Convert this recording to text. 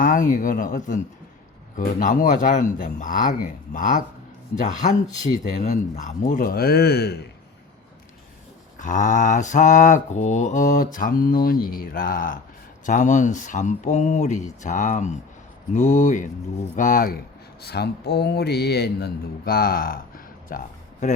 이거는 어떤 그 나무가 자랐는데 막 이제 한치 되는 나무를 가사고어 잠눈이라. 잠은 산봉우리 잠, 누가 산봉우리에 있는 누가. 자, 그래.